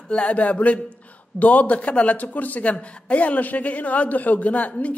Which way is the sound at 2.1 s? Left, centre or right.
Left.